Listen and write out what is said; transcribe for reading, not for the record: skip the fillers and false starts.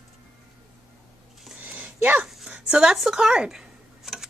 Yeah, so that's the card.